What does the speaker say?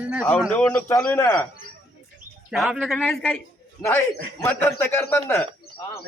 अहो, निवडणूक चालू आहे ना. ते आपल्याकडे नाहीच काही. नाही, मतदान तर करताना.